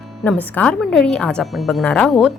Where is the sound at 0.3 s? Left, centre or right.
Centre.